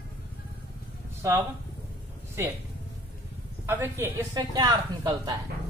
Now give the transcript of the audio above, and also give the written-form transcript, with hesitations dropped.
Subset. अब देखिए इससे क्या अर्थ निकलता है।